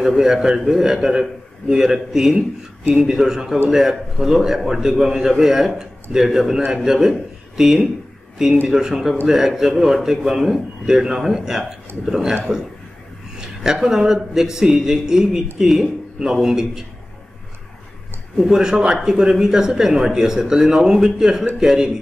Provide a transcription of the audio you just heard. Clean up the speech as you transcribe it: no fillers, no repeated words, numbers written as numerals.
যাবে, এক আসবে, এক আর এক দুই আর এক তিন, তিন বিজোড় সংখ্যা বলে এক হলো, অর্ধেক বামে যাবে এক, দেড় যাবে না, এক যাবে, তিন, তিন বিজোড় সংখ্যা বলে এক যাবে, অর্ধেক বামে দেড় না হয় এক, সুতরাং এক হলো। এখন আমরা দেখছি যে এই বিটটি নবম বিট, উপরে সব 8টি করে বিট আছে, তাই 9টি আছে, তাহলে নবম বিটটি আসলে ক্যারি বিট।